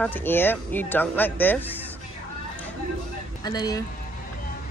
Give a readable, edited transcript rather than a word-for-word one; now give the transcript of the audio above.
How to eat it? You dunk like this, and then you.